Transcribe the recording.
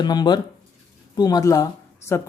Number 2मधला सब.